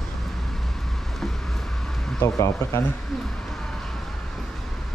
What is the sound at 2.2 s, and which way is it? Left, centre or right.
Speech, left.